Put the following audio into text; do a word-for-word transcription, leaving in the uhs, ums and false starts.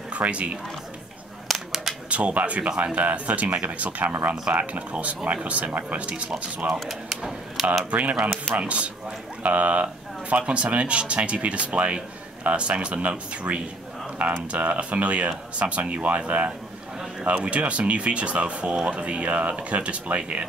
Crazy tall battery behind there, thirteen megapixel camera around the back, and of course micro SIM, micro S D slots as well. Uh, bringing it around the front, uh, five point seven inch ten eighty p display, uh, same as the Note three, and uh, a familiar Samsung U I there. Uh, we do have some new features though for the, uh, the curved display here.